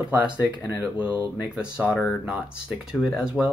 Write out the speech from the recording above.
The plastic, and it will make the solder not stick to it as well.